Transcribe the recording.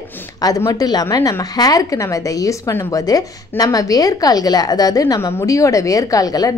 அது மட்டும் இல்லாமல் நம்ம ஹேருக்கு நம்ம இதை யூஸ் பண்ணும்போது நம்ம வேர்க்கால்களை, அதாவது நம்ம முடியோட வேர்க்கால்களை